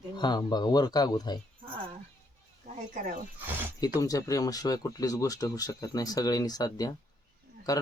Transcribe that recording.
हां, बघा, वर कागद आहे. हा, काय करावं? ही तुमच्या प्रेमाशिवाय कुठलीच गोष्ट होऊ शकत नाही. सगळ्यांनी साथ द्या. कारण.